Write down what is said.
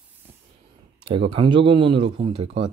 자, 이거 강조구문으로 보면 될 것 같아요.